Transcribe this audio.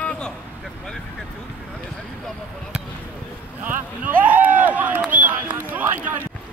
Der Qualifikationsspiel hat. Ja, genau. So ein geiles.